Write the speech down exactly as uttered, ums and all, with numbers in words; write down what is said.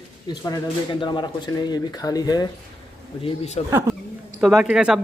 इस वाले डब्बे के अंदर हमारा कुछ नहीं, ये भी खाली है और ये भी सब। तो बाकी गाइस आप।